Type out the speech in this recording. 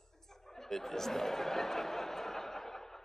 Էդ ես։